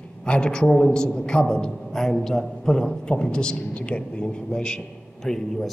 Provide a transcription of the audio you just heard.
I had to crawl into the cupboard and put a floppy disk in to get the information, pre-USB.